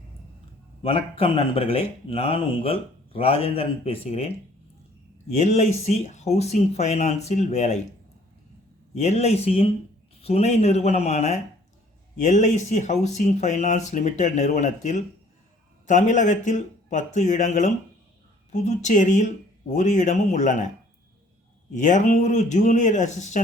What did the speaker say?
வணக்கம் நண்பர்களே, நான் உங்கள் ராஜேந்திரன் பேசுகிறேன். எல்ஐசி ஹவுசிங் ஃபைனான்ஸில் வேலை. எல்ஐசியின் துணை நிறுவனமான LIC housing finance limited நிறுவனத்தில் தமிழகத்தில் 10 இடங்களும் புதுச்சேரியில் ஒரு இடமும் உள்ளன. 200 junior assistant.